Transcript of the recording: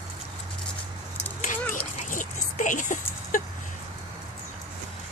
God damn it, I hate this thing.